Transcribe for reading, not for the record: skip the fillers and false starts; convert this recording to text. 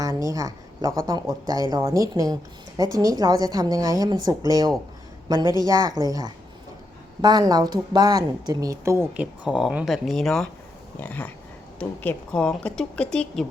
ณนี้ค่ะ เราก็ต้องอดใจรอนิดนึง และทีนี้เราจะทำยังไงให้มันสุกเร็ว มันไม่ได้ยากเลยค่ะ บ้านเราทุกบ้านจะมีตู้เก็บของแบบนี้เนาะเนี่ยค่ะ ตู้เก็บของกระจุกกระจิกอยู่